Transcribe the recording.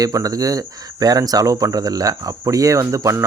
பண்ணுறதுக்கு parents allow பண்ணுறதில்ல. அப்படியே வந்து பண்ண.